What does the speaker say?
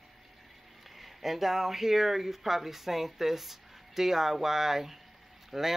And down here, you've probably seen this DIY.